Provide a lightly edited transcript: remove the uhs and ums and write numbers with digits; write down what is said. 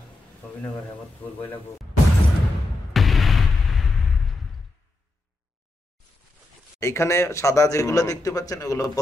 নবীনগর, হেমতপুর, বৈলাপুর। এখানে সাদা যেগুলো দেখতে পাচ্ছেন ওগুলো।